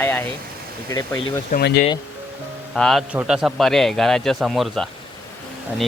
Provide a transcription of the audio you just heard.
आहे इकडे पहिली गोष्ट म्हणजे हा छोटासा पर्याय आहे घराच्या समोरचा आणि.